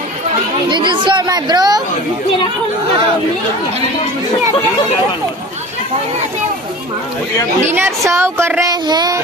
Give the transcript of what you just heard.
This is for my bro. Dinner serve कर रहे हैं।